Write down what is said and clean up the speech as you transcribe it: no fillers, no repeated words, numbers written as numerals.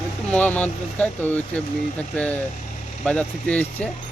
একটু মাছ টাছ খায় তো হচ্ছে থাকতে বাজার থেকে এসছে।